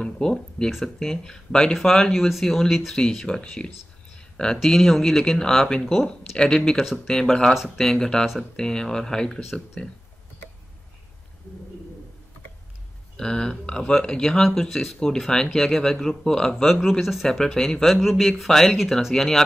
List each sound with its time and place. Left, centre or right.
0.0 s speech: centre
0.7 s speech: centre
0.9 s speech: centre
4.6 s speech: centre
13.2 s speech: centre
17.3 s speech: centre